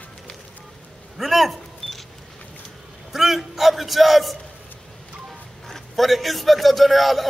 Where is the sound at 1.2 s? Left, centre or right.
Centre.